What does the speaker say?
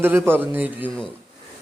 പറഞ്ഞിരിക്കുന്നത്.